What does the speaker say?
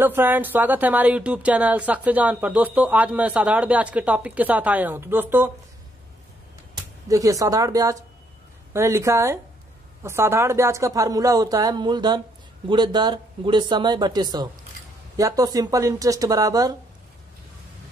Hello friends, स्वागत है हमारे YouTube channel success on पर। दोस्तों आज मैं साधारण ब्याज के टॉपिक के साथ आया हूं। तो दोस्तों देखिए, साधारण ब्याज मैंने लिखा है और साधारण ब्याज का फार्मूला होता है मूलधन गुणे दर गुणे समय बटे 100, या तो सिंपल इंटरेस्ट बराबर।